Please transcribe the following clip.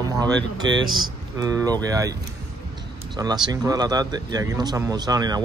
Vamos a ver qué es lo que hay. Son las 5 de la tarde y aquí no se ha almorzado ni nada.